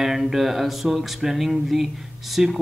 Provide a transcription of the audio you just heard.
And also explaining the SQL.